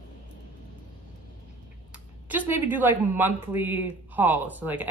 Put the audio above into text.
Just maybe do like monthly hauls. So like